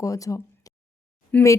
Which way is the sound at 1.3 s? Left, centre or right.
Left.